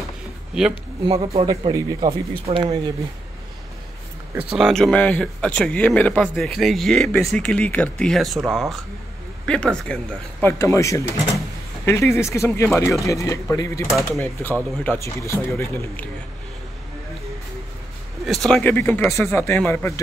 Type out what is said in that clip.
ये हमारा प्रोडक्ट पड़ी हुई है, काफ़ी पीस पड़े हुए हैं ये भी। इस तरह जो मैं, अच्छा ये मेरे पास देख रहे हैं, ये बेसिकली करती है सुराख पेपर्स के अंदर, पर कमर्शियली। हिल्टीज़ इस किस्म की हमारी होती है जी। एक पड़ी हुई थी बात तो मैं एक दिखा दूँ, हिटाची की, जिस तरह ये ओरिजिनल हिल्टी है। इस तरह के भी कंप्रेसर्स आते हैं हमारे पास।